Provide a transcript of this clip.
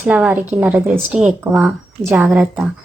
వారికి నరదృష్టి ఎక్కువ, జాగ్రత్త.